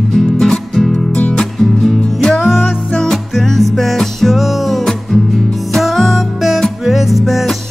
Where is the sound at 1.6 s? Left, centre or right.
Centre.